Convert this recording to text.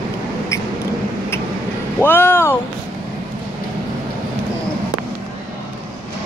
Whoa.